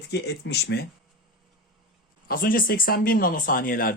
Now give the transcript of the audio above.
Etki etmiş mi? Az önce 81 nanosaniyeler.